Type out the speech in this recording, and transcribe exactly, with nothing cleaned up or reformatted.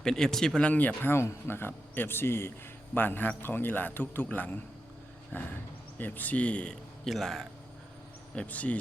เป็น FC พลังเงียบเฮานะครับ FC บ้านฮักของอีหลาทุกๆหลัง อ่า FC อีหลา FC.